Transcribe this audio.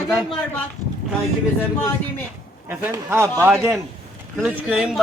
Badem var bak. Takip edebilirsiniz. Bademi. Efendim ha badem. Kılıçköy'ün.